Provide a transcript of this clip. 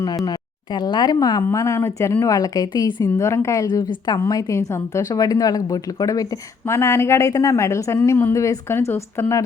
తెల్లారి మా అమ్మ నాన్న వచ్చారండి. వాళ్ళకైతే ఈ సింధూరం కాయలు చూపిస్తే అమ్మ అయితే ఏం సంతోషపడింది. వాళ్ళకి బొట్లు కూడా పెట్టి, మా నాన్నగాడైతే నా మెడల్స్ అన్నీ ముందు వేసుకొని చూస్తున్నాడు.